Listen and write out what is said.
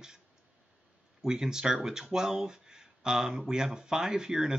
We can start with 12. We have a 5 here and a